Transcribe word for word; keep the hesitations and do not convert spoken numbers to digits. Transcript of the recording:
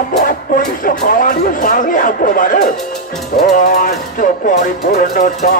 Apa sekala Sang Hyang Pramana. Asta paripurna.